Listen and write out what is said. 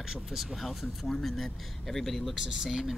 Actual physical health and form, and that everybody looks the same. And